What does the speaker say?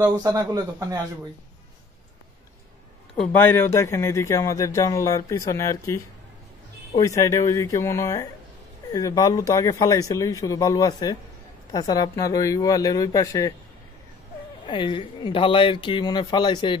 উঁচা না করলে তো পানি আসবেই। তো বাইরেও দেখেন এদিকে আমাদের জানলার পিছনে আর কি, ওই সাইডে ওইদিকে মনে হয় এই যে বালু তো আগে ফালাইছিলই, শুধু বালু আছে। তাছাড়া আপনার ওই ওয়ালের ওই পাশে এই ঢালাইয়ের কি মনে ফালাইছে, এই।